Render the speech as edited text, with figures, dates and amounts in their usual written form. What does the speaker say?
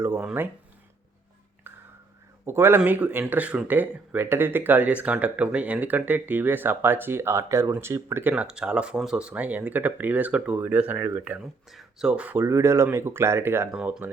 ఉన్నాయి. ఒకవేళ మీకు ఇంట్రెస్ట్ ఉంటే వెంటనే అయితే కాల్ చేసి కాంటాక్ట్ అవ్వండి. ఎందుకంటే టీవీఎస్ అపాచీ ఆర్టీఆర్ గురించి ఇప్పటికే నాకు చాలా ఫోన్స్ వస్తున్నాయి. ఎందుకంటే ప్రీవియస్గా 2 వీడియోస్ అనేది పెట్టాను. సో ఫుల్ వీడియోలో మీకు క్లారిటీగా అర్థమవుతుంది.